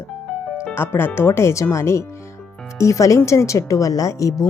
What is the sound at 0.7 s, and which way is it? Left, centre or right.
Speech, left.